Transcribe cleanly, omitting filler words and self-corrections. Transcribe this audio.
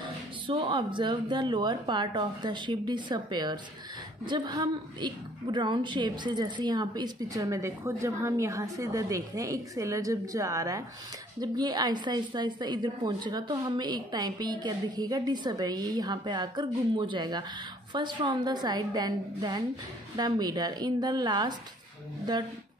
So observe the lower part of the ship disappears. जब हम एक राउंड shape से, जैसे यहाँ पे इस पिक्चर में देखो, जब हम यहाँ से इधर देख रहे हैं, एक सेलर जब जा रहा है, जब ये आहिस्ता आहिस्ता आहिस्ता इधर पहुँचेगा तो हमें एक टाइम पे ये क्या दिखेगा, डिसअपेयर, ये यहाँ पे आकर गुम हो जाएगा। First from the side, then the middle, in the last the।